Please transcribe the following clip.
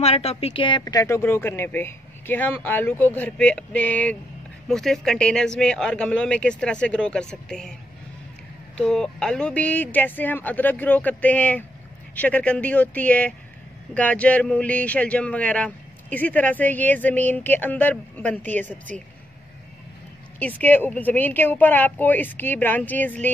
हमारा टॉपिक है potato grow करने पे कि हम आलू को घर पे अपने मुख्तलिफ कंटेनर्स में और गमलों में किस तरह से ग्रो कर सकते हैं। तो आलू भी जैसे हम अदरक ग्रो करते हैं, शकरकंदी होती है, गाजर, मूली, शलजम वगैरह, इसी तरह से ये ज़मीन के अंदर बनती है सब्ज़ी। इसके ज़मीन के ऊपर आपको इसकी ब्रांचेज,